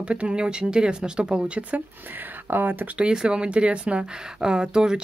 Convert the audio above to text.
Поэтому мне очень интересно, что получится. Так что, если вам интересно тоже.